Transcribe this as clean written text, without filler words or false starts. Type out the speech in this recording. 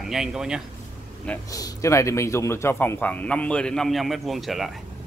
Nhanh các bác nhé. Đấy. Chiếc này thì mình dùng được cho phòng khoảng 50 đến 55 mét vuông trở lại.